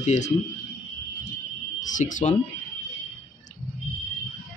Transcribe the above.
61।